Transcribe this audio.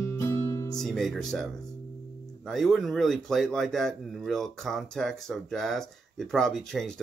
C major seventh. Now, you wouldn't really play it like that in the real context of jazz. You'd probably change the